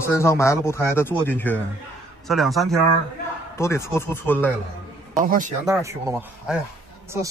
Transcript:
身上埋了不胎的坐进去，这两三天都得搓出春来了。尝尝咸蛋，兄弟们，哎呀，这。